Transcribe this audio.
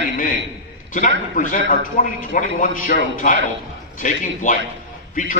Ming. Tonight we present our 2021 show titled Taking Flight, featuring